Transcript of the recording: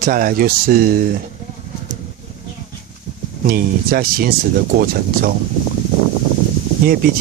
再来就是你在行驶的过程中，因为毕竟。